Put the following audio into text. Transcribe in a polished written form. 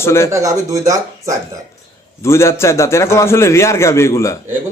আসলে একটা গাভী 2 দাঁত 4 দাঁত, 2 দাঁত 4 দাঁত, এরকম আসলে রেয়ার গাবি এগুলা।